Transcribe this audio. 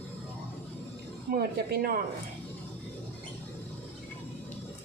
มืดจ้ะพี่น้อง